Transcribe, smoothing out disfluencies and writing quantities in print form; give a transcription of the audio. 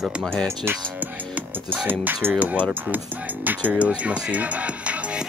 Up my hatches with the same material, waterproof material as my seat.